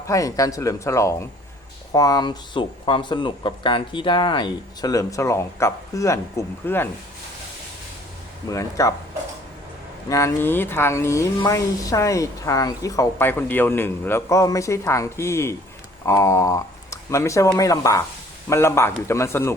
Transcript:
ไพ่แห่งการเฉลิมฉลอง ความสุขความสนุกกับการที่ได้เฉลิมฉลองกับเพื่อนกลุ่มเพื่อน เหมือนกับ งานนี้ทางนี้ไม่ใช่ทางที่เขาไปคนเดียวหนึ่ง แล้วก็ไม่ใช่ทางที่ มันไม่ใช่ว่าไม่ลำบาก มันลำบากอยู่แต่มันสนุก